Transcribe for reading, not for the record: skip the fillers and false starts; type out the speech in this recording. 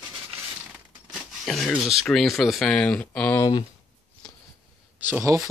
And here's a screen for the fan. So hopefully.